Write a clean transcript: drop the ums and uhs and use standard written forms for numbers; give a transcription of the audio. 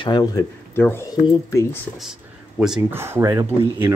Childhood, their whole basis was incredibly